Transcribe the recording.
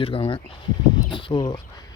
இருக்காங்க. ஸோ.